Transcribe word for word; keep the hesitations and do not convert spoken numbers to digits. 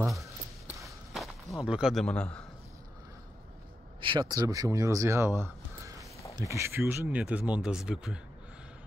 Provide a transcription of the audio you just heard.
No, blokadę ma na siatce, żeby się mu nie rozjechała. Jakiś Fusion? Nie, to jest Monda zwykły.